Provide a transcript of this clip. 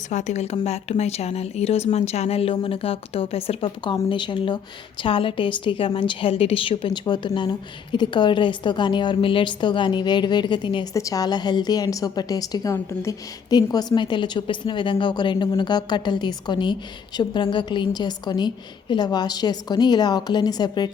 Swathi, welcome back to my channel. ఈరోజు మన ఛానల్లో మునగాకుతో పెసరపప్పు కాంబినేషన్లో చాలా టేస్టీగా మంచి హెల్తీ డిష్ చూపించబోతున్నాను. ఇది కర్డ్ రైస్తో కానీ ఆర్ మిల్లెట్స్తో కానీ వేడివేడిగా తినేస్తే చాలా healthy and super టేస్టీగా ఉంటుంది. దీనికోసం అయితే ఇలా చూపిస్తున్న విధంగా ఒక 2 మునగాకు కట్టలు తీసుకొని శుభ్రంగా క్లీన్ చేసుకొని ఇలా వాష్ చేసుకొని ఇలా ఆకులన్నీ సెపరేట్.